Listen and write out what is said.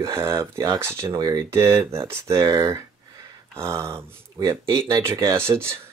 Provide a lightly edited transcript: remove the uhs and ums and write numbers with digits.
You have the oxygen we already did, that's there. We have 8 nitric acids.